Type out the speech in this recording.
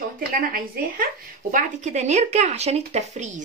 اللي أنا عايزاها، وبعد كده نرجع عشان التفريز.